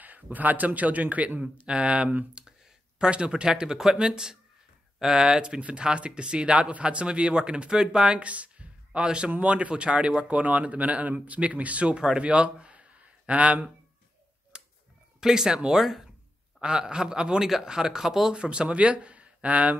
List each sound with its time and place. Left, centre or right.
0.0 s speech: right
1.4 s speech: right
3.0 s speech: right
4.9 s a sound: centre
5.2 s speech: centre
8.2 s a sound: right
9.0 s speech: right
12.2 s a sound: right
14.5 s a sound: right
15.1 s speech: centre
15.8 s speech: centre
16.6 s speech: centre
18.3 s speech: right